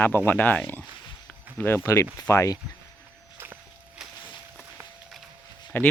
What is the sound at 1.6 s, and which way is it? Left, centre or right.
Speech, left.